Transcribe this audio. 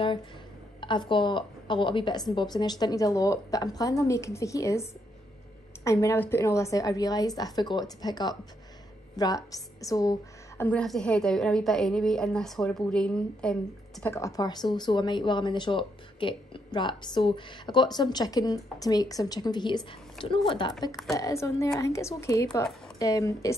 I've got a lot of wee bits and bobs in there, so I didn't need a lot, but I'm planning on making fajitas. And when I was putting all this out, I realised I forgot to pick up wraps, so I'm going to have to head out in a wee bit anyway in this horrible rain to pick up a parcel, so I might, while I'm in the shop, get wraps. So I got some chicken to make some chicken fajitas. I don't know what that big bit is on there. I think it's okay, but it's